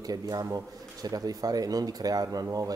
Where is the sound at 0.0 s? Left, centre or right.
Right.